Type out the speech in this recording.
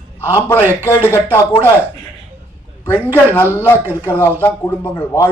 ஆம்பளை எக்கேடு கட்டா கூட பெண்கள் நல்லா இருக்கிறதால தான் குடும்பங்கள்.